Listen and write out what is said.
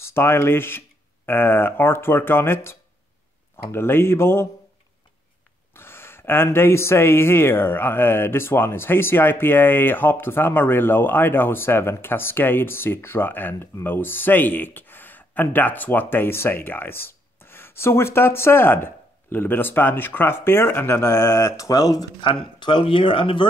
Stylish artwork on it, on the label. And they say here, this one is Hazy IPA, hopped with Amarillo, Idaho 7, Cascade, Citra, and Mosaic. And that's what they say, guys. So with that said, a little bit of Spanish craft beer and then a 12-year anniversary.